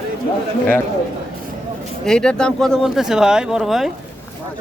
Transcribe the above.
এইটার দাম কত বলতেছে ভাই, বড় ভাই?